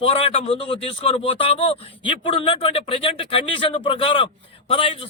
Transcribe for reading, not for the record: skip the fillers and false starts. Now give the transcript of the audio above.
పోరాటం ముందుకు తీసుకొని పోతాము. ఇప్పుడున్నటువంటి ప్రజెంట్ కండిషన్ ప్రకారం 15